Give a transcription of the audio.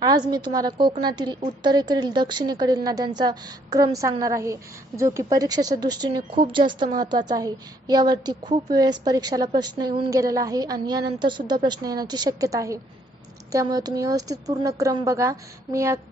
आज मी तुम्हाला कोकणातील उत्तरेकडील दक्षिणेकडील नद्यांचा क्रम सांगणार आहे, जो की परीक्षेच्या दृष्टीने खूप जास्त महत्त्वाचा आहे. यावरती खूप वेळेस परीक्षेला प्रश्न येऊन गेलेला आहे आणि यानंतर सुद्धा प्रश्न येण्याची शक्यता आहे. त्यामुळे तुम्ही व्यवस्थित पूर्ण क्रम बघा. मी या